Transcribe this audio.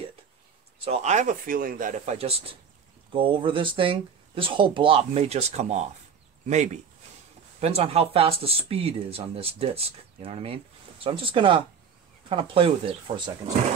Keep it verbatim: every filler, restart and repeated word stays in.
It. So I have a feeling that if I just go over this thing, this whole blob may just come off. Maybe. Depends on how fast the speed is on this disc. You know what I mean? So I'm just gonna kind of play with it for a second.